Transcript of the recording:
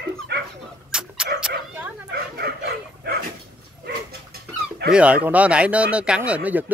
Biết rồi, con đó nãy nó cắn rồi, nó giật.